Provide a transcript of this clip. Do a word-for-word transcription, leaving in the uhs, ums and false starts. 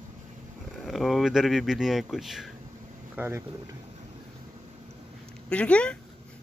और इधर भी बिल्लियाँ हैं कुछ काले कलर। कुछ क्या?